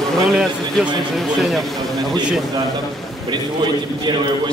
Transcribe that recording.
Поздравляю с успешным завершением обучения. Присвоить им первое.